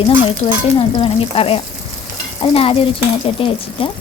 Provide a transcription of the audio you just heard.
മെഴുക്ക് പുരട്ടിന്നോ എന്ത് വേണമെങ്കിൽ പറയാം. അതിനാദ്യം ഒരു ചീനച്ചട്ടി വെച്ചിട്ട്.